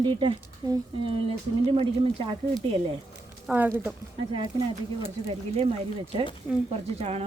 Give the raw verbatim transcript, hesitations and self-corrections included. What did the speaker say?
വേണ്ടിയിട്ട് പിന്നെ സിമെന്റ് മേടിക്കുമ്പോൾ ചാക്ക് കിട്ടിയല്ലേ? ആ, കിട്ടും. ആ ചാക്കിനകത്തേക്ക് കുറച്ച് കരികിലേ മാരി വെച്ച് കുറച്ച് ചാണകം.